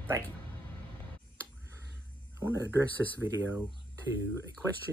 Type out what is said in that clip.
Thank you. I want to address this video to a question.